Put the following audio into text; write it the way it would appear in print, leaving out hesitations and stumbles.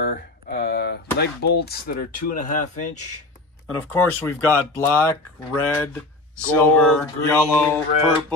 Leg bolts that are 2.5 inch. And of course we've got black, red, silver, gold, green, yellow, red.